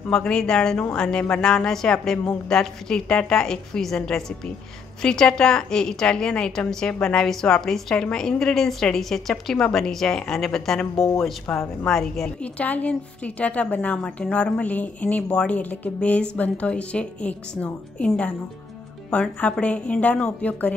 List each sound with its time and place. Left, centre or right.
0.1 s a woman's voice: centre
11.0 s speech: left
11.5 s speech: left
11.8 s a woman's voice: centre
12.4 s speech: left